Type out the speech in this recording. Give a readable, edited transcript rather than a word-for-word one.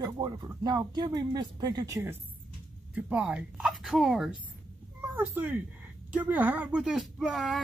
Yeah, whatever. Now give me Miss Pink a kiss. Goodbye. Of course. Mercy, give me a hand with this bag.